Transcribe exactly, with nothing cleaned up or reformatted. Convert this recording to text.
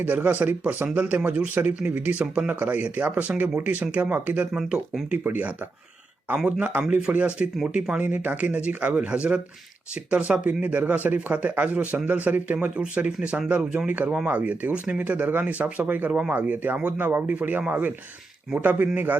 દરગાહ શરીફ પર સંદલ તેમજ ઉર્સ શરીફની વિધિ સંપન્ન કરાઈ હતી. આ પ્રસંગે મોટી સંખ્યામાં અકીદતમંદો ઉમટી પડ્યા હતા. આમોદના આમલી ફળિયા સ્થિત મોટી પાણીની ટાંકી નજીક આવેલ હઝરત સિત્તરસા પીરની દરગાહ શરીફ ખાતે આજરોજ સંદલ શરીફ તેમજ ઉર્સ શરીફની શાનદાર ઉજવણી કરવામાં આવી હતી. ઉર્સ નિમિત્તે દરગાહની સાફ સફાઈ કરવામાં આવી હતી. આમોદના વાવડી ફળિયામાં આવેલ મોટા પીરની.